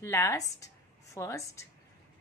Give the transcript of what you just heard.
Last, first.